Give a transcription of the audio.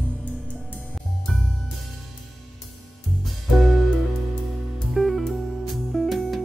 (no speech)